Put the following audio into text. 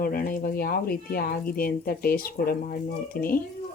ನೋಡೋಣ ಇವಾಗ ಯಾವ ರೀತಿ ಆಗಿದೆ ಅಂತ ಟೇಸ್ಟ್ ಕೂಡ ಮಾಡಿ ನೋಡ್ತೀನಿ.